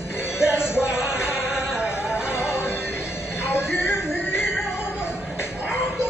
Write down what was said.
That's why I'll give him all the